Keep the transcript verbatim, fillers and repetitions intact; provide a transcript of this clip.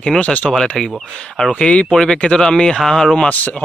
খিনিও স্বাস্থ্য ভালে থাকিব। আৰু সেই পৰিপ্ৰেক্ষিতত আমি হাঁহ আৰু মাছ।